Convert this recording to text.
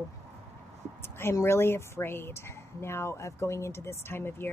I'm really afraid now of going into this time of year.